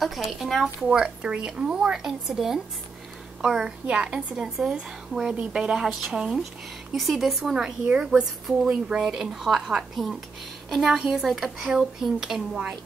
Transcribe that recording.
Okay, and now for three more incidents, or yeah, incidences where the betta has changed. You see this one right here was fully red and hot, hot pink, and now he is like a pale pink and white.